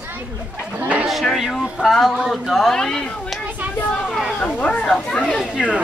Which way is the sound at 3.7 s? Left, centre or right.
Left.